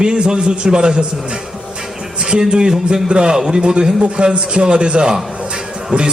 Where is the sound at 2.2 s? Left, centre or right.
Right.